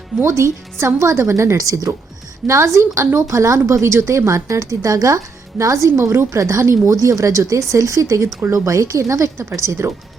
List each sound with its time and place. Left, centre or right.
0.2 s a woman's voice: right
2.5 s a woman's voice: right